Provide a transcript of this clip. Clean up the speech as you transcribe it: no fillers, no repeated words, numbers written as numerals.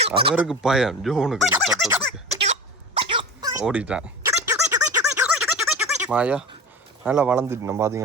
அவருக்கு பயம் ஜோனுக்கு இந்த சத்தத்துக்கு ஓடிட்டான். மாயா நல்லா வளர்ந்துட்டு நம்ம பார்த்தீங்க.